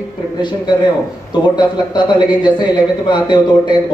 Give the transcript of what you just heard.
Preparation कर रहे हो तो वो टफ लगता था, लेकिन जैसे 11th में आते हो तो 10th।